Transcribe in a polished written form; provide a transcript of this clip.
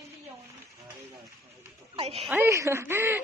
Ay. Ay.